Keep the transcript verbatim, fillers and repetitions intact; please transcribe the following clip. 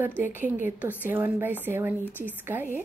अगर देखेंगे तो seven by seven inch इसका ये।